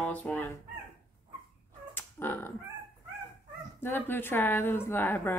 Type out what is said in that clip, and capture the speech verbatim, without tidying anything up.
Smallest one. Um, another blue tri, those little eyebrows.